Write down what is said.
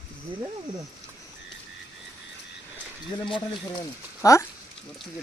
गेले ना कुठं गेले मोठ्याने सर्वांनी. हा. वरती गेले.